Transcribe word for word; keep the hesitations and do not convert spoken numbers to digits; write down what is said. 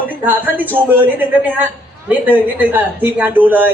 ท่านที่ชูมือนิดนึงได้ไหมฮะ นิดนึงนิดนึงเออทีมงานดูเลย